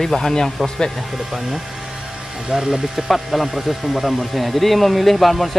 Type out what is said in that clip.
Bahan yang prospek ya ke depannya agar lebih cepat dalam proses pembuatan bonsainya. Jadi memilih bahan bonsai.